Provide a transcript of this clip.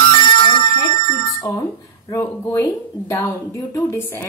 and head keeps on going down due to descent.